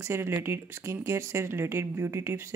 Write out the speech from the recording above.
से related, skin care से related, beauty tips.